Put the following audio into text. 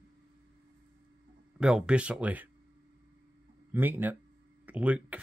Well, basically making it look